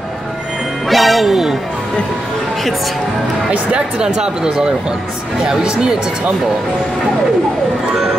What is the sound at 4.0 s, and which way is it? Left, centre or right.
Speech, centre.